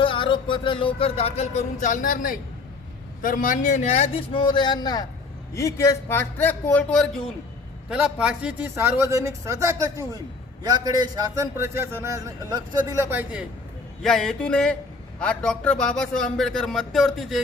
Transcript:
आरोपपत्र लवकर दाखल करून चालणार नाही, तर माननीय न्यायाधीश महोदयांना ही केस फास्ट ट्रॅक कोर्टवर घेऊन त्याला फाशीची सार्वजनिक सजा कशी होईल याकडे शासन प्रशासनाने लक्ष दिलं पाहिजे. या हेतूने आज डॉक्टर बाबासाहेब आंबेडकर मध्यवर्ती.